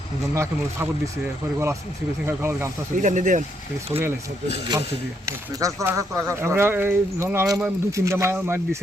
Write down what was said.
নাকে মুখে সাপোর্ট দিছে, এরপরে গলা চিপে গলার গামছা চলে গেছে খামচি দিয়ে। আমরা এই যখন আমি দুই তিনটা মার দিছে।